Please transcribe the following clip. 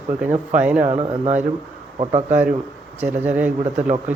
പോയി കഴിഞ്ഞാൽ ഫൈനാണ്. എന്നാലും ഓട്ടോക്കാരും ചില ചില ഇവിടുത്തെ ലോക്കൽ.